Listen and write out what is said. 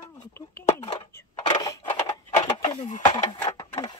으로 토깽이를 붙여. 밑에도 붙이고.